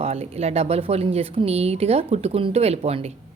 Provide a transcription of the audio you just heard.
ఇలా double folding చేసుకుని నీట్గా కుట్టుకుంటూ వెళ్ళిపోండి.